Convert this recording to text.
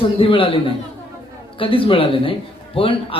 संधी मिळाली नाही, कधीच मिळाली नाही, पण.